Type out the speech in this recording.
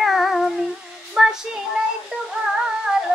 আমি বাসি নাই তো ভালো।